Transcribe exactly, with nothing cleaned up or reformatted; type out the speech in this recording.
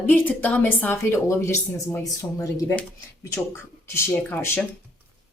Bir tık daha mesafeli olabilirsiniz Mayıs sonları gibi birçok kişiye karşı.